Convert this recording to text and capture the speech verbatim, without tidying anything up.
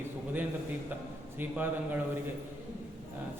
Subudhendra Tirtha ಶ್ರೀಪಾದಂಗಳವರಿಗೆ.